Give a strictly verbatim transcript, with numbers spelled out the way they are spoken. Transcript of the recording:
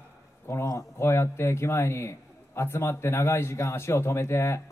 このこうやって駅前に集まって長い時間足を止めて。